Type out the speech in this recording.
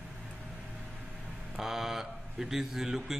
It is looking.